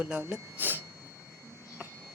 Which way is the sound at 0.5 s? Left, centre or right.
Right.